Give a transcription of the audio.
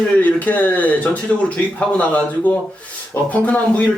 이렇게 전체적으로 주입하고 나가지고 펑크난 부위를.